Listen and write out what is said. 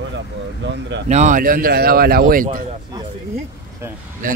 Por Londra. No, Londra daba la vuelta. Sí.